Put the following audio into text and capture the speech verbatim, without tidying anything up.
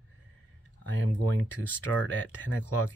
I am going to start at ten o'clock.